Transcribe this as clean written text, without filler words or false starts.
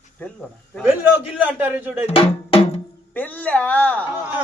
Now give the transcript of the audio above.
పెళ్ళోనా? Below గిల్లు అంటారు చూడది. పెళ్ళా?